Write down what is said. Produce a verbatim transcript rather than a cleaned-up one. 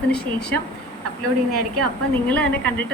ശേഷം അപ്ലോഡ് ചെയ്യുന്നതായിരിക്കും. അപ്പോൾ നിങ്ങൾ തന്നെ കണ്ടിട്ട്.